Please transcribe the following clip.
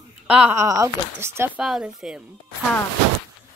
I'll get the stuff out of him. Ha.